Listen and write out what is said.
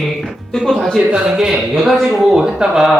뜯고 다시 했다는 게 여다지로 했다가.